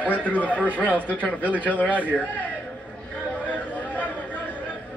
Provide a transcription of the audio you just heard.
Went through the first round, still trying to feel each other out here.